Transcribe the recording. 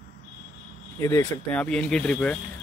ये देख सकते हैं आप, ये इनकी ड्रिप है।